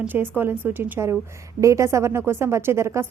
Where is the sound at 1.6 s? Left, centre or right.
Right.